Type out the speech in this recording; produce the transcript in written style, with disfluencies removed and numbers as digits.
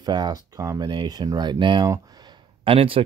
Fast combination right now, and it's a